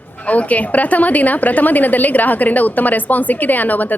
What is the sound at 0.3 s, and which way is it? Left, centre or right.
A woman's voice, left.